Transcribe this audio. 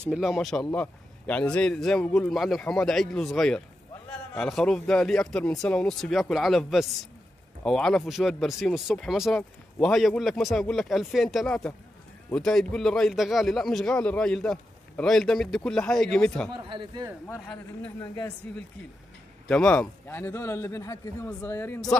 بسم الله ما شاء الله، يعني زي ما بيقول المعلم حمادة عجله صغير. يعني الخروف ده ليه أكتر من سنة ونص بياكل علف بس، أو علف وشوية برسيم الصبح مثلا، وهي يقول لك مثلا، يقول لك 2000 3، وتاي تقول للراجل ده غالي. لا مش غالي الراجل ده، الراجل ده مدي كل حاجة قيمتها. مرحلة إيه؟ مرحلة ان إحنا نقاس فيه بالكيلو. تمام. يعني دول اللي بنحكي فيهم الصغيرين دول. صح.